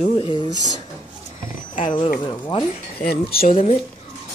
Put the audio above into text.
Do is add a little bit of water and show them it.